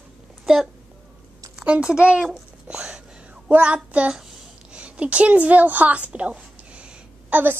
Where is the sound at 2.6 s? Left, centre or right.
Centre.